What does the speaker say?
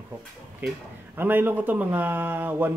hook. Okay? Ang nylon ko to mga 1